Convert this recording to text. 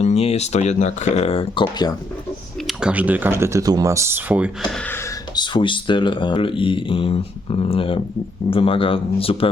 Nie jest to jednak kopia. Każdy tytuł ma swój styl i wymaga zupełnie.